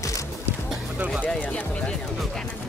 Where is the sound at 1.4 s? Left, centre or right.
Left.